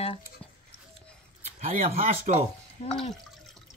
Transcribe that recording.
Faria first.